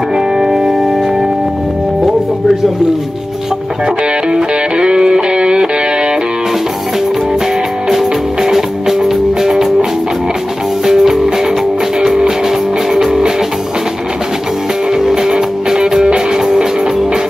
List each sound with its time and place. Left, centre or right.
0.1 s music: centre
3.8 s music: centre
7.9 s music: centre
10.9 s music: centre
14.9 s music: centre